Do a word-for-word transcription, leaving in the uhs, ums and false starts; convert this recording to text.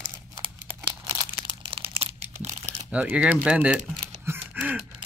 Oh, you're gonna bend it.